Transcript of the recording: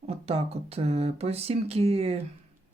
От так от. По сімки.